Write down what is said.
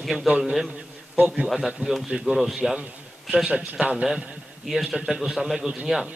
Dolnym pobił atakujących go Rosjan, przeszedł Tanew i jeszcze tego samego dnia,